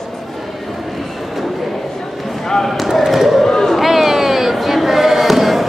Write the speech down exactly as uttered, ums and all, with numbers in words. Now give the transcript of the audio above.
Ej, idziemy!